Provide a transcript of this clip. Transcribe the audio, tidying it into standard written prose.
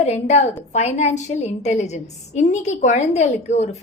ரெண்டாவது, financial intelligence. இன்னைக்கு குழந்தைகளுக்கு ஒரு